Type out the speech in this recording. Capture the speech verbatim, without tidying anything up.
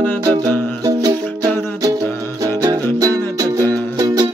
Da da da da da da da da da da da.